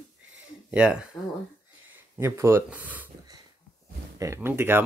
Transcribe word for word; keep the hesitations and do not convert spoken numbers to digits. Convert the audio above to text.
Ya. Oh. Nyebut. Eh, ming tiga.